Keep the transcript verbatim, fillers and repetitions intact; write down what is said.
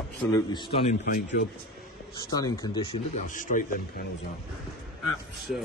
Absolutely stunning paint job, stunning condition. Look how straight them panels are. Absolutely.